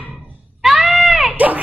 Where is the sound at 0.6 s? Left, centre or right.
Centre.